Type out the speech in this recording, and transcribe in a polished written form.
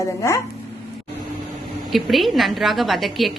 இப்படி நன்றாக வதக்கிய.